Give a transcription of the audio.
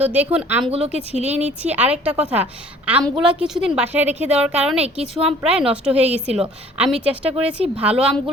তো দেখুন আমগুলোকে ছিলিয়ে নিচ্ছি। আরেকটা কথা, আমগুলো কিছুদিন বাসায় রেখে দেওয়ার কারণে কিছু আম প্রায় নষ্ট হয়ে গেছিলো। আমি চেষ্টা করেছি ভালো আমগুলো।